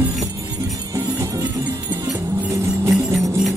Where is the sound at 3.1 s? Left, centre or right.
Centre.